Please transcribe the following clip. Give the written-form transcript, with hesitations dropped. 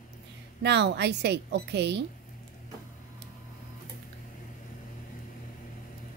Now I say okay.